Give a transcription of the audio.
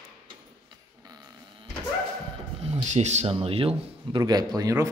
Здесь санузел, другая планировка.